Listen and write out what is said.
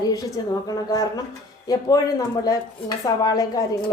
പരീക്ഷിച്ച് നോക്കണം. കാരണം എപ്പോഴും നമ്മൾ സവാളയും കാര്യങ്ങളും.